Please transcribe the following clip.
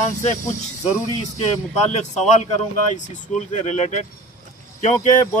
से कुछ ज़रूरी इसके मुतालिक सवाल करूंगा इस स्कूल से रिलेटेड, क्योंकि।